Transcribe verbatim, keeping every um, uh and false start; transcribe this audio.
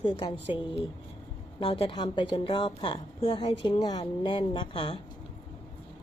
คือการซี เราจะทำไปจนรอบค่ะ เพื่อให้ชิ้นงานแน่นนะคะ